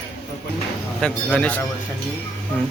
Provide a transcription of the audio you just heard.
पण त्या गणेश 12 वर्षांनी.